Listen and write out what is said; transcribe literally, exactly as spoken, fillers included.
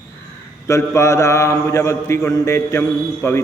ത്വൽപാദാംബുജഭക്തി കൊണ്ടേറ്റം Pavi.